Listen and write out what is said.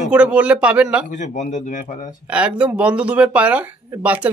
করে বললে পাবেন না। কিছু বন্ধ দুমের পায়রা আছে, একদম বন্ধ দুমের পায়রা বাচ্চা।